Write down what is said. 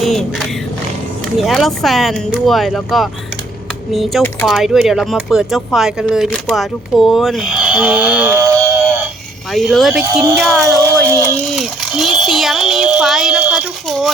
มี elephant ด้วย แล้วก็ มีเจ้าควายด้วย เดี๋ยวเรามาเปิดเจ้าควายกันเลยดีกว่าทุกคน นี่ ไปเลยไปกินหญ้าเลยนี่ มีเสียงมีไฟนะคะทุกคน